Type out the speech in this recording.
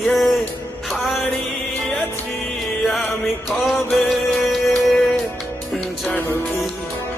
হারিয়েছি আমি কবে, জানো কি?